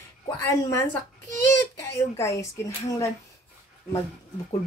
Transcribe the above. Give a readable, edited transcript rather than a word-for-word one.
Kuan man, sakit kayo, guys. Kinahanglan magbukol.